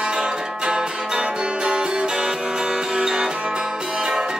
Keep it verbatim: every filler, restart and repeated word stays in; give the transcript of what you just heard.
(no speech)